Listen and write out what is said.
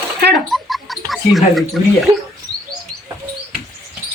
હેડો. શિવાજી પુરિયા.